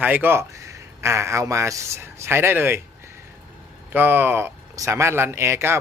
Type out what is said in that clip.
ช้ก็ เอามาใช้ได้เลย ก็ สามารถ run แอร์